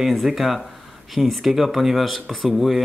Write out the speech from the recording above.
Języka chińskiego, ponieważ posługuje